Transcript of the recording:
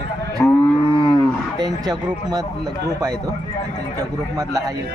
त्यांच्या ग्रुपमधला ग्रुप आहे तो आणि त्यांच्या ग्रुपमधला हा एक.